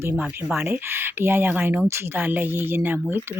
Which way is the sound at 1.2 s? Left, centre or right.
Right.